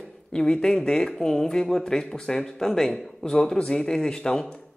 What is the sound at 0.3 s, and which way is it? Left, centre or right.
A man's voice, centre.